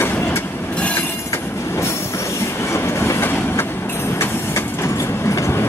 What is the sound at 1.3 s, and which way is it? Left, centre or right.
Train, left.